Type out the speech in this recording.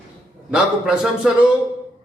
నాకు ప్రశంసలు.